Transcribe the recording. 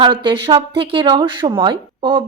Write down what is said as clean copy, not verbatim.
ভারতের সবথেকে রহস্যময় ও